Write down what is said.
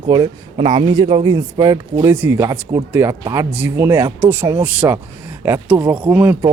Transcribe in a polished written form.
করে। মানে আমি যে কাউকে ইন্সপায়ার্ড করেছি গাছ করতে, আর তার জীবনে এত সমস্যা, এত রকমের।